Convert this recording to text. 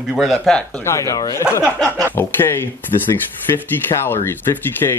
Beware that pack. I know, right? Okay, this thing's 50 calories, 50K.